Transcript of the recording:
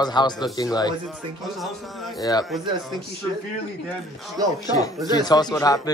How's the house looking like? Was it stinky? How's the house looking like? Yeah. Was it a stinky shit? Severely damaged. Yo, was Can you tell us what happened?